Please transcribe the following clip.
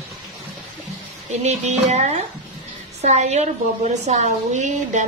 Ini dia sayur bobor sawi dan